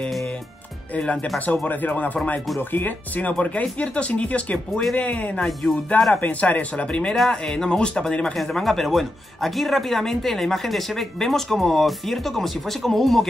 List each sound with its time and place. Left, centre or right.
1.5 s speech: left
5.4 s speech: centre
6.2 s speech: left
8.4 s speech: centre